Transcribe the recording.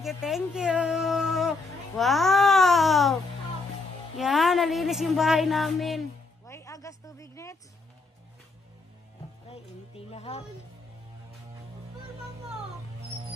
Thank you, thank you. Wow! Yan, nalinis yung bahay namin. Way, agas tubig nets. Ay, inti lahat.